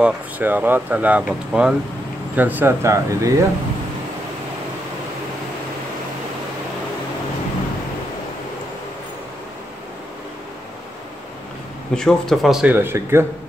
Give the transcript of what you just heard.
مواقف سيارات، ألعاب أطفال، جلسات عائلية. نشوف تفاصيل الشقة.